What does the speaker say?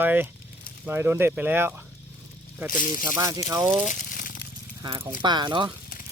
รอยโดนเด็ดไปแล้ว ก็จะมีชาวบ้านที่เขา หาของป่าเนาะ